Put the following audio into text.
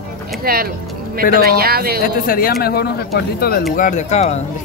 O sea, mete la llave. Este sería mejor un recuerdito del lugar de acá, ¿va?